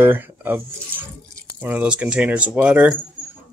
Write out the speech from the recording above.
Of one of those containers of water.